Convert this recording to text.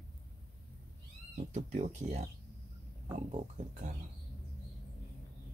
Entupiu aqui a boca do cano.